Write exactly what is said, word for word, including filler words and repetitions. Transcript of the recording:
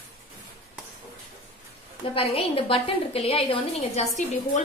இந்த பாருங்க, இந்த பட்டன் இருக்கு இல்லையா, இதை வந்து நீங்க ஜஸ்ட் இப்படி ஹோல்ட்.